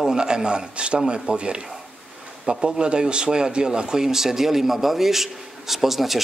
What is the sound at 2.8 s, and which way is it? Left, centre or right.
Speech, right.